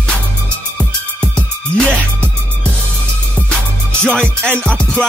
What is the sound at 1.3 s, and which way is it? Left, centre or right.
Music, centre.